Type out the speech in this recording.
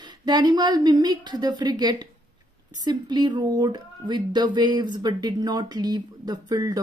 The animal mimicked the frigate, simply rode with the waves but did not leave the field.